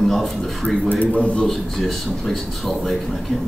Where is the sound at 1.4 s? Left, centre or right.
Centre.